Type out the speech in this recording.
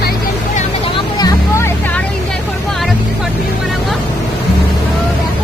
Sari change করে আমরা জামা পরে আসবো, এসে আরো এনজয় করবো, আরো কিছু শর্ট ভিডিও বানাবো। তো দেখো।